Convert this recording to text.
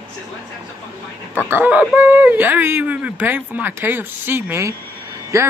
But God, man, you haven't even been paying for my KFC, man. You